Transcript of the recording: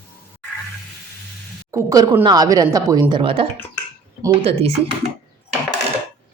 కుక్కర్కున్న ఆవిరంతా పోయిన తర్వాత మూత తీసి.